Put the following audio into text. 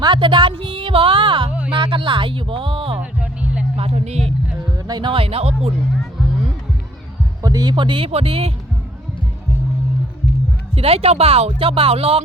มาแต่ด่านฮีบ่ มากันหลายอยู่บ่ เท่านี้แหละ มาเท่านี้ น้อยๆ นะ อบอุ่น ພໍດີ ພໍດີ ພໍດີ ຊິໄດ້ເຈົ້າບ່າວ ເຈົ້າບ່າວລອ